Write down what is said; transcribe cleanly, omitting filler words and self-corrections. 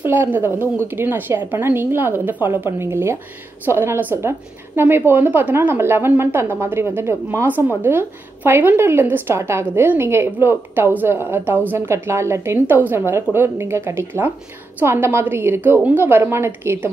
யூஸ்ஃபுல்லாக இருந்ததை வந்து உங்ககிட்டயும் நான் ஷேர் பண்ணால் நீங்களும் அதை வந்து ஃபாலோ பண்ணுவீங்க இல்லையா? ஸோ அதனால் சொல்கிறேன். நம்ம இப்போ வந்து பார்த்தோன்னா நம்ம 11 மந்த் அந்த மாதிரி வந்து மாதம் வந்து 500லேருந்து ஸ்டார்ட் ஆகுது. நீங்கள் எவ்வளோ 1000 கட்டலாம், இல்லை 10,000 வரை கூட நீங்கள் கட்டிக்கலாம். ஸோ அந்த மாதிரி இருக்குது. உங்கள் வருமானத்துக்கு ஏற்ற